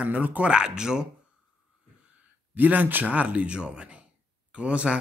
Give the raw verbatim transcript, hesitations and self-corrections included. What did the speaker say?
Hanno il coraggio di lanciarli i giovani, cosa.